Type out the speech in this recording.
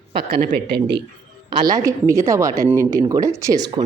పక్కన పెట్టండి. అలాగే మిగతా వాటన్నింటిని కూడా చేసుకోండి.